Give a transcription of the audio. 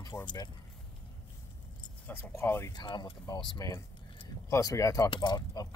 For a bit. Got some quality time with the boss man. Plus, we got to talk about upcoming.